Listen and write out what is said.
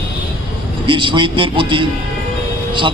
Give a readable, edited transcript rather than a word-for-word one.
বীর শহীদদের প্রতি।